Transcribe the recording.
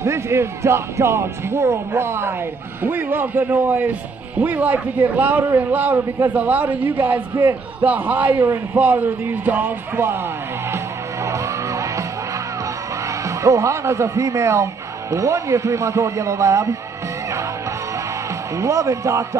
This is DockDogs Worldwide. We love the noise. We like to get louder and louder because the louder you guys get, the higher and farther these dogs fly. Ohana's a female, 1 year, 3 month old yellow lab. Loving Dock.